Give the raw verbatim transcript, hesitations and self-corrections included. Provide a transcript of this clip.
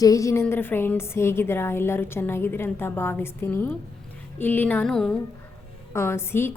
ಜೈ Jinendra friends, ಹೇಗಿದ್ದೀರಾ? ಎಲ್ಲರೂ ಚೆನ್ನಾಗಿದ್ದೀರಂತ ಭಾವಿಸ್ತೀನಿ. ಇಲ್ಲಿ ನಾನು ಸಿಹಿ.